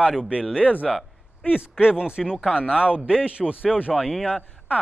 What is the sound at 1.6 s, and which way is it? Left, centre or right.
Speech, right.